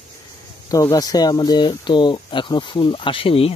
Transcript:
তো গাছে আমাদের তো এখনো ফুল আসেনি।